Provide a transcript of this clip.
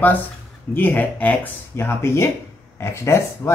पास ये है x, यहाँ पे ये x dash y।